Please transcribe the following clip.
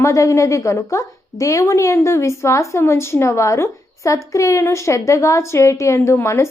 నమ్మదగినది గనుక దేవుని యందు విశ్వాసముంచిన వారు సత్క్రియలను శ్రద్ధగా చేయుటయందు మనసు.